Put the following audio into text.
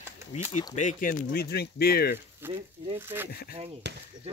We eat bacon, we drink beer. It didn't say it's tangy.